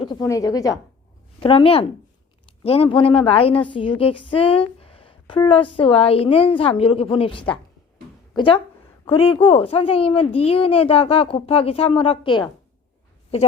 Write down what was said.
이렇게 보내죠. 그죠? 그러면 얘는 보내면 마이너스 6x 플러스 y는 3 이렇게 보냅시다. 그죠? 그리고 선생님은 니은에다가 곱하기 3을 할게요. 그죠?